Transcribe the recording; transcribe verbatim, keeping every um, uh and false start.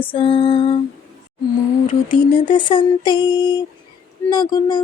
ಮೂರು ದಿನದ ಸಂತೆ ನಗು.